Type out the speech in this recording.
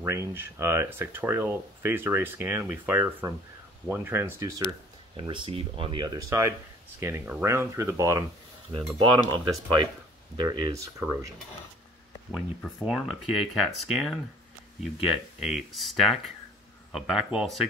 Range sectorial phased array scan. We fire from one transducer and receive on the other side, scanning around through the bottom, and then the bottom of this pipe, there is corrosion. When you perform a PACAT scan, you get a stack of backwall